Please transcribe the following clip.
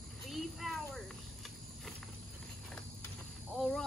Beef hours. All right.